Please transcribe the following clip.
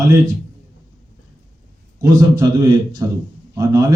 Knowledge కోసం చదివే చదువు. ఆ నాలెడ్జ్.